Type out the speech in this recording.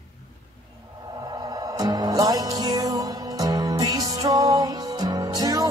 Like you, be strong to.